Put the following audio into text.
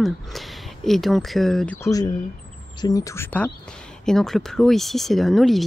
Et donc du coup je n'y touche pas. Et donc le plot ici c'est d'un olivier.